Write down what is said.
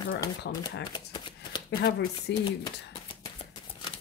And contact. We have received.